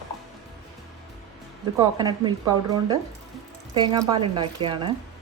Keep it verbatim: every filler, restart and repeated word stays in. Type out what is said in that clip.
ഇത് coconut milk powder കൊണ്ട് തേങ്ങാപ്പാൽ ഉണ്ടാക്കിയാണ്.